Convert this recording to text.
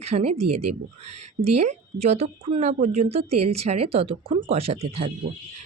এখানে দিয়ে দেব। দিয়ে যতক্ষণ না পর্যন্ত তেল ছাড়ে ততক্ষণ কষাতে থাকবো।